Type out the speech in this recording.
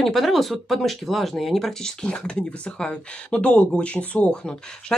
Не понравилось, вот подмышки влажные, они практически никогда не высыхают, но долго очень сохнут.